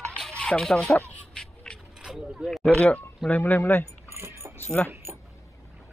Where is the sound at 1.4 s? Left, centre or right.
Centre.